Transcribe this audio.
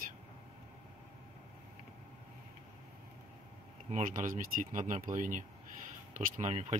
Можно разместить на одной половине то, что нам необходимо.